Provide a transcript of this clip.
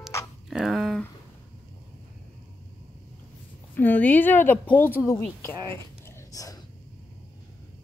Now these are the polls of the week, guys.